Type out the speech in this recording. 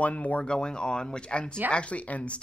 One more going on, which actually ends